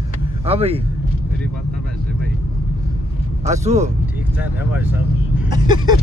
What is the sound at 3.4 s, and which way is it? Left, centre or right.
Speech, right.